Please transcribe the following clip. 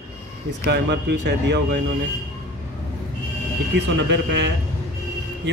इसका MRP शायद दिया होगा इन्होंने, 2190 रुपये है। ये।